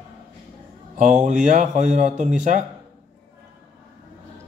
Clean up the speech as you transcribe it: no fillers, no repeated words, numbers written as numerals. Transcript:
Aulia Khairatun Nisa.